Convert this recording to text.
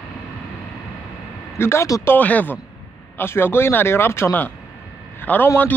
You got to tour heaven as we are going at the rapture now. I don't want you.